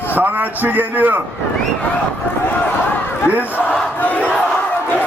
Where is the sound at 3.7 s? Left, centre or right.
Left.